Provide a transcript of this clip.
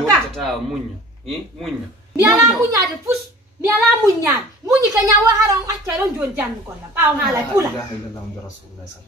Ka. Wontata muñño. Muñño. Mi alaa muññaade fus. Mi alaa muññaade. Muññi ka ñawa hara on accay ɗon jooni jannugol lam. Ɓaawo haala pula. La ilaha illallah Muhammadu Rasulullah sallallahu.